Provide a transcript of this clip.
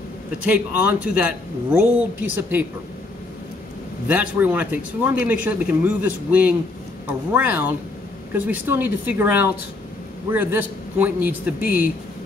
The tape onto that rolled piece of paper. That's where we want to take. So we want to make sure that we can move this wing around because we still need to figure out where this point needs to be.